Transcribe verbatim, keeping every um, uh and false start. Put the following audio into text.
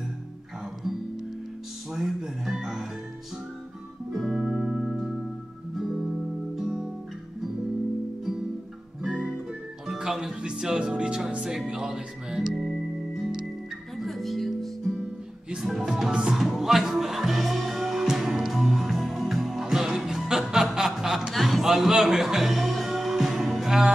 I will sleep in her eyes. On the comments, please tell us what he's trying to say with all this, man. I'm confused. He's, he's life, man. I love it. I love it.